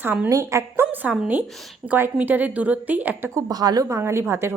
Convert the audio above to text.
সামনেই, একদম সামনেই, কয়েক মিটারের দূরত্বেই একটা খুব ভালো বাঙালি ভাতের।